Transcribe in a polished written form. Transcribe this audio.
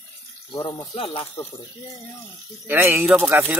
ଗରମ ମସଲା ଲାଷ୍ଟ ପଡ଼େ। ଏଟା ଏଇର ପକାସି।